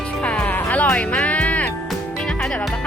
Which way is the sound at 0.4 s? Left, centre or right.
Left.